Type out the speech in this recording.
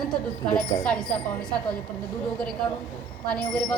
नंतर दूध काढायचं. 6:30 6:45 वाजेपर्यंत दूध वगैरे काढून पाणी वगैरे.